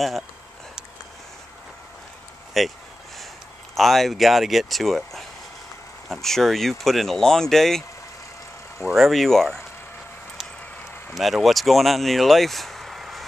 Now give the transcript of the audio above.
That. Hey, I've got to get to it. I'm sure you've put in a long day wherever you are. No matter what's going on in your life,